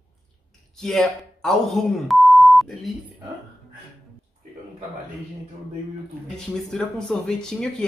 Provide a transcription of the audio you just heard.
Que é ao rum. Delícia. Por que eu não trabalhei, gente? Eu odeio o YouTube. A gente mistura com sorvetinho, que